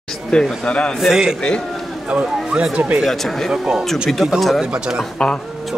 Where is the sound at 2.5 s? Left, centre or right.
Centre.